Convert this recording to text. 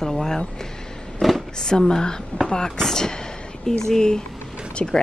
Little while. Some boxed easy to grab.